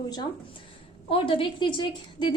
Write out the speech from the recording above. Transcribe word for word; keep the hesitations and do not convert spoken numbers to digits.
Koyacağım. Orada bekleyecek. Dedim.